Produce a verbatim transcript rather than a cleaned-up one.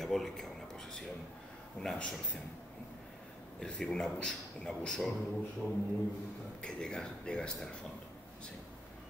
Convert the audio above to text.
Diabólica, una posesión, una absorción, es decir, un abuso, un abuso, un abuso muy brutal que llega, llega hasta el fondo. Sí.